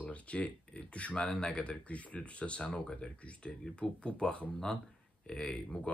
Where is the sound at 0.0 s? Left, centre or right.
Left.